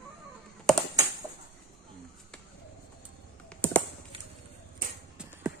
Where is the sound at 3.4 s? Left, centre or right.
Centre.